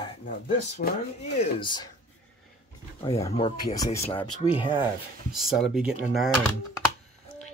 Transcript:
Now this one is, oh yeah, more PSA slabs. We have Celebi getting a 9.